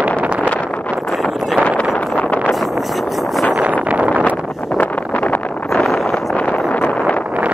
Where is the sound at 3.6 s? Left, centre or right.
Right.